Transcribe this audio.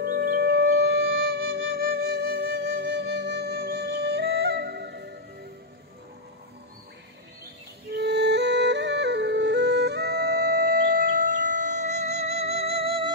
(no speech)